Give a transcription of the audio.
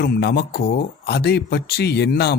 நமக்கோ அதை பற்றி எண்ணாமல்.